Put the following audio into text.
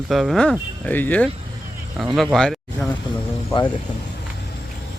হবে। হ্যাঁ, এই যে আমরা বাইরে এখানে ফেলাবো, বাইরে ফেলবো।